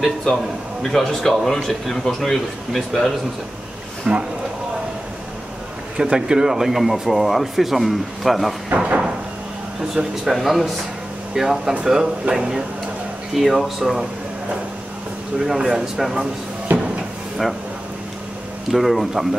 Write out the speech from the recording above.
Litt sånn, vi klarer ikke å skape noe skikkelig, vi får ikke noe rytme i spillet, syns jeg. Nei. Hva tenker du, Erling, om å få Alfie som trener? Jeg syns det virker spennende. Jeg har hatt han før, lenge. 10 år, så jeg tror det kan bli veldig spennende. Ja. Du da, Jon Tande?